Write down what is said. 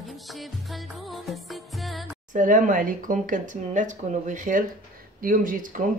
يمشي بقلبه. السلام عليكم، كنتمنى تكونوا بخير. اليوم جيتكم.